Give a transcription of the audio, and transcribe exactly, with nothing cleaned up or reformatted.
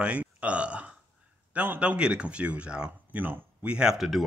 Uh, don't, don't get it confused, y'all. You know, we have to do